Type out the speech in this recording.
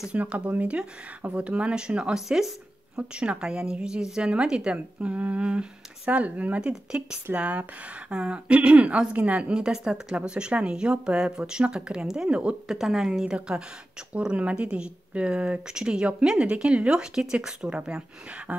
Unaqa bo'lmaydiyu. Вот mana shuni olsangiz, xuddi shunaqa, ya'ni yuzingizni, nima deydi, sal, nima deydi, tekislab, ozgina недостаток lar bo'lsa, shularni yopib, вот shunaqa kremda. Endi o'ta тональный daqa chuqur, nima deydi, kuchli yopmaydi, lekin легкий текстура bu ham.